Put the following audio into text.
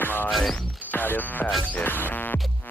My satisfaction.